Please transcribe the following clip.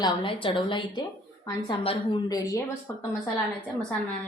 लावलाय, चढवला इथे आणि सांबार होऊन रेडी आहे. बस फक्त मसाला आणायचा आहे. मसाला.